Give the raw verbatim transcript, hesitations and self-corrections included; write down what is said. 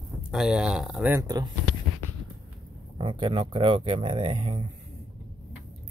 Allá adentro. Aunque no creo que me dejen.